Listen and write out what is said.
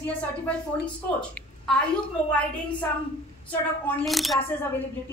A certified phonics coach. Are you providing some sort of online classes availability?